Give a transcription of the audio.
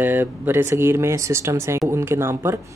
बर्रे सग़ीर में सिस्टम्स हैं उनके नाम पर।